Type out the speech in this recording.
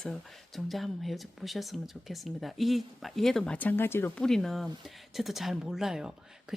종자 한번 해보셨으면 좋겠습니다. 얘도 마찬가지로 뿌리는 저도 잘 몰라요.